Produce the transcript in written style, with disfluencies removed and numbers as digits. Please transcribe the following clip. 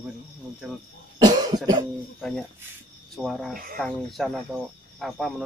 Muncul sering banyak suara tangisan atau apa.